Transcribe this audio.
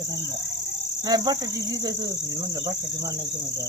नाही, बटाटी दिसायचं होती, म्हणलं बटाटी म्हणायची म्हणजे.